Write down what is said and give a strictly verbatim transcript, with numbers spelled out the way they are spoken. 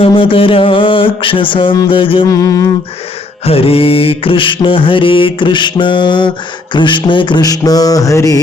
രാക്ഷസാന്തകം. Hare Krishna Hare Krishna Krishna Krishna Hare.